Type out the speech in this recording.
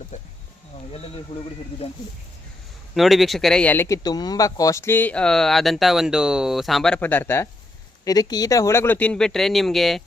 ಎಲ್ಲೆಲ್ಲಿ ಹುಳುಗಳು ಹಿಡಿದಿದೆ ಅಂತ ಹೇಳಿ. ನೋಡಿ ವೀಕ್ಷಕರೇ, ಏಲಕ್ಕಿ ತುಂಬ ಕಾಸ್ಟ್ಲಿ ಆದಂಥ ಒಂದು ಸಾಂಬಾರು ಪದಾರ್ಥ. ಇದಕ್ಕೆ ಈ ಥರ ಹುಳಗಳು ತಿಂದ್ಬಿಟ್ರೆ ನಿಮಗೆ.